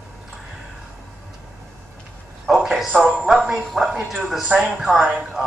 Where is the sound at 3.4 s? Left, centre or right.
Centre.